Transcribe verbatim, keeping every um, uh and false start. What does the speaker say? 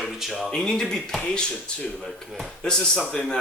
Be chill. You need to be patient too. Like Yeah. this is something that.